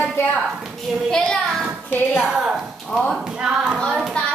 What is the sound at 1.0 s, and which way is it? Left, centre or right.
Speech, centre.